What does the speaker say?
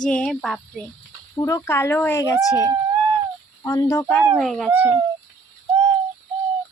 যে বাপরে, পুরো কালো হয়ে গেছে, অন্ধকার হয়ে গেছে।